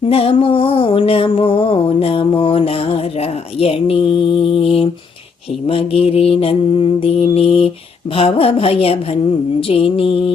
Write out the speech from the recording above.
ನಮೋ ನಮೋ ನಮೋ Narayani. ಹಿಮಗಿರಿನಂದಿನಿ ಭವಭಯಭಂಜಿನಿ.